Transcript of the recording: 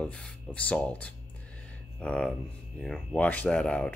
of salt. You know, wash that out.